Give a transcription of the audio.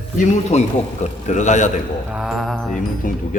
이 물통이 꼭 들어가야 되고 이 물통 두 개.